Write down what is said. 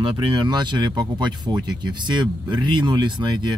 Например, начали покупать фотики. Все ринулись на эти